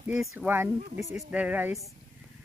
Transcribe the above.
This one, this is the rice.